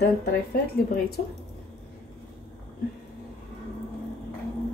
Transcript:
الطريفات اللي بغيتو.